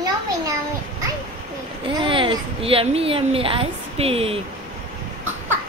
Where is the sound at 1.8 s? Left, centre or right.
Right.